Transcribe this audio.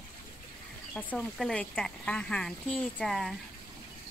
ป้าส้มก็เลยจัดอาหารที่จะ